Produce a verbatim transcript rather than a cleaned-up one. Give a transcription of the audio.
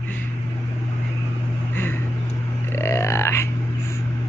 Ah.